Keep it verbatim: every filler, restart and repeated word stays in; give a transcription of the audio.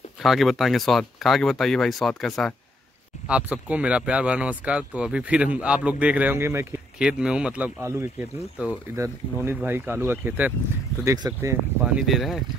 खा के बताएंगे स्वाद, खा के बताइए भाई स्वाद कैसा है। आप सबको मेरा प्यार भरा नमस्कार। तो अभी फिर हम आप लोग देख रहे होंगे मैं खेत में हूँ, मतलब आलू के खेत में। तो इधर नवनीत भाई का आलू का खेत है, तो देख सकते हैं पानी दे रहे हैं।